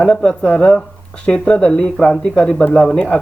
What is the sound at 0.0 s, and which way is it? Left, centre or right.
Speech, centre.